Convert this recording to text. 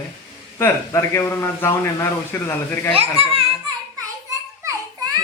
तर दर्ग्यावरून आज जाऊन येणार, उशीर झाला तरी काही हरकत नाही.